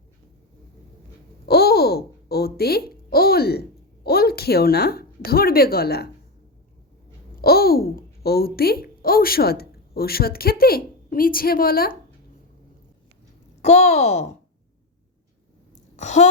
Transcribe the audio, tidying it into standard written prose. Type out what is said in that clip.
ও, ওতে ওল, ওল খেও না ধরবে গলা। ঔ, ঔতে ঔষধ, ঔষধ খেতে মিছে বলা। ক, খ।